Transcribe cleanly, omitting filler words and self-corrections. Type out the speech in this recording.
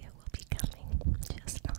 It will be coming, just not.